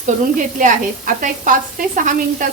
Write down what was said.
करून घेतले आहेत. आता एक 5 ते 6 मिनिटं.